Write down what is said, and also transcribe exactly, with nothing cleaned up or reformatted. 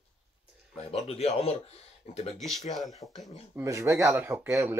ما هي برضو دي يا عمر، انت ما تجيش فيها على الحكام يعني. مش باجي على الحكام.